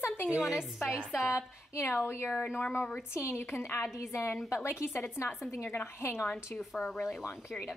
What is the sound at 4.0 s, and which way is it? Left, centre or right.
Speech, left.